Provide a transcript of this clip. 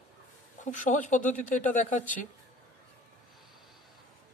খুব সহজ পদ্ধতিতে এটা দেখাচ্ছি।